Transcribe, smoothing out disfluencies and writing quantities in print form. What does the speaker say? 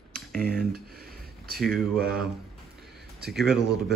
And to give it a little bit